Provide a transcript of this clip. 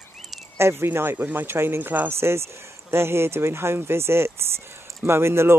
every night with my training classes. They're here doing home visits, mowing the lawn.